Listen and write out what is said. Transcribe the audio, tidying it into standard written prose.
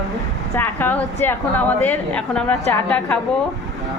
চা খাওয়া হচ্ছে এখন আমাদের, এখন আমরা চাটা খাবো।